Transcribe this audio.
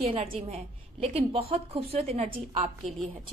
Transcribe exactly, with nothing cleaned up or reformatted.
Energy में है, लेकिन बहुत खूबसूरत एनर्जी आपके लिए है।